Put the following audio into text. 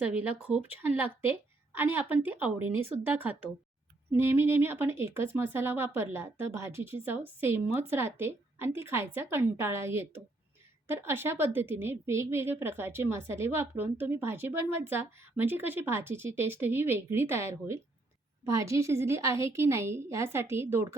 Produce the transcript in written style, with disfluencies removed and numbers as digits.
चवीला खूप छान लागते आणि आपण ती आवडीने सुद्धा खातो. नेहमी नेहमी आपण एकच मसाला वापरला तर भाजीची चव सेमच राहते आणि ती खायचा कंटाळा येतो. तर अशा पद्धतीने वेगवेगळे प्रकारचे मसाले वापरून तुम्ही भाजी बनवत जा, म्हणजे कशी भाजीची टेस्टही वेगळी तयार होईल. भाजी शिजली आहे की नाही यासाठी दोडका.